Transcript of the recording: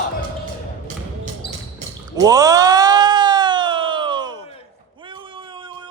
와!